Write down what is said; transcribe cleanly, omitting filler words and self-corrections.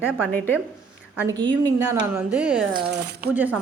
பண்ணிவிட்டு அன்றைக்கி ஈவினிங் தான் நான் வந்து பூஜை.